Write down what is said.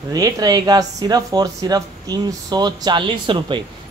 Rate रहेगा सिर्फ और सिर्फ 340 रुपये।